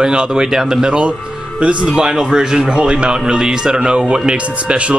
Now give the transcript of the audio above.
Going all the way down the middle. But this is the vinyl version, Holy Mountain release. I don't know what makes it special.